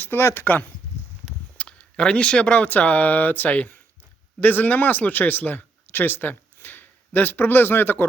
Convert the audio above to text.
Пістолетика. Раніше я брав цей дизельне масло чисте. Десь приблизно я тако.